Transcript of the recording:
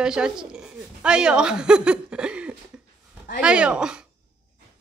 小姐，哎呦，哎呦。